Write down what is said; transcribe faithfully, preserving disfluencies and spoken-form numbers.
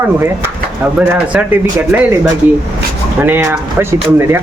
છે. હવે બધા સર્ટિફિકેટ લઈ લે બાકી અને પછી તમને દેખ.